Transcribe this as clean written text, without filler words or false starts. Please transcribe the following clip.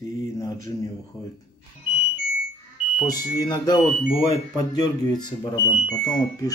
И на отжим не выходит. После, иногда вот бывает поддергивается барабан, потом вот пишет.